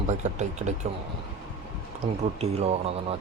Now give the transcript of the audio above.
கட்டை கிடைக்கும். பண்ருட்டி லோகநாதன்.